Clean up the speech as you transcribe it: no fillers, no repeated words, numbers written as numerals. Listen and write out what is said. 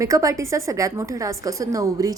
Makeup आर्टिस्टचा सगळ्यात मोठा task असतो नवरी.